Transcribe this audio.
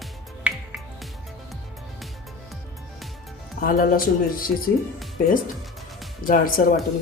आलं लसूण मिरचीची पेस्ट जाडसर वाटून.